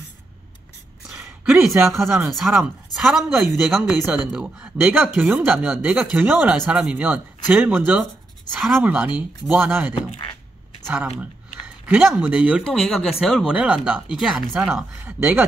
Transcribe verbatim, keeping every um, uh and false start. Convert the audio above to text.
그래 제약하자는 사람, 사람과 유대관계가 있어야 된다고. 내가 경영자면, 내가 경영을 할 사람이면 제일 먼저 사람을 많이 모아놔야 돼요. 사람을. 그냥 뭐 내 열동애가 그냥 세월 보낼란다, 이게 아니잖아. 내가.